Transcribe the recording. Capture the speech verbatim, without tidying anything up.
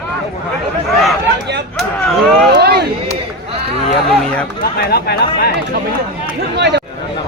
ดีครับลูกนี้ครับ รับไปรับไปรับไปเข้าไปลึกหน่อยเดี๋ยว